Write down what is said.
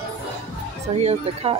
So here's the cotton.